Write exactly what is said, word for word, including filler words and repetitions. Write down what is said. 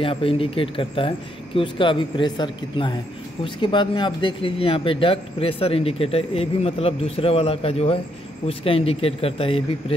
यहाँ पे इंडिकेट करता है कि उसका अभी प्रेशर कितना है। उसके बाद में आप देख लीजिए यहाँ पे duct pressure indicator, ये भी मतलब दूसरे वाला का जो है उसका इंडिकेट करता है, ये भी।